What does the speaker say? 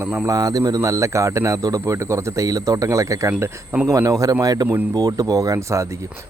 നമ്മൾ ആദ്യം ഒരു നല്ല കാട്ടിനകത്തൂടെ പോയിട്ട് കുറച്ച് തേയിലത്തോട്ടങ്ങളൊക്കെ കണ്ട് നമുക്ക് മനോഹരമായിട്ട് മുൻപോട്ട് പോകാൻ സാധിക്കും.